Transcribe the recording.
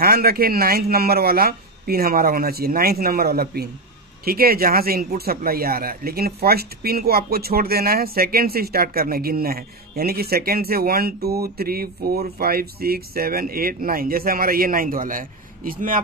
ध्यान रखें 9th number वाला पिन हमारा होना चाहिए, 9th number वाला पिन, ठीक है, जहां से इनपुट सप्लाई आ रहा है। लेकिन फर्स्ट पिन को आपको छोड़ देना है, सेकंड से स्टार्ट करना है, गिनना है, यानी कि सेकंड से 1 2 3 4 5 6 7 8 9, जैसे हमारा ये 9th वाला है, इसमें आप।